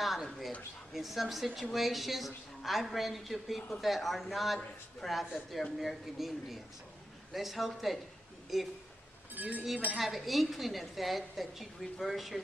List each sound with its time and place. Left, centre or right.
0.0 s a sound: centre
0.9 s a woman's voice: centre
9.3 s speech: right
9.9 s a woman's voice: centre